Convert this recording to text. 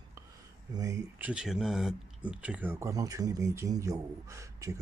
因为之前呢，这个官方群里面已经有这个。